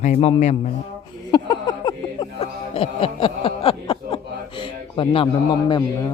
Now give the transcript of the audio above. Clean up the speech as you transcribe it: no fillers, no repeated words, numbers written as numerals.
ให้มอมแมมมาแล้ว ขวดน้ำให้มอมแมมแล้ว